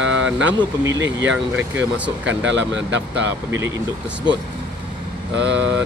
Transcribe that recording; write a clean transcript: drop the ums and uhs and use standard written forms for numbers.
Nama pemilih yang mereka masukkan dalam daftar pemilih induk tersebut.